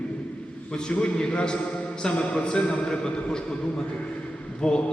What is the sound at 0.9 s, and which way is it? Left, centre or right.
A man's voice, left.